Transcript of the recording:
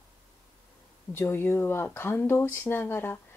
女優は感動しながら。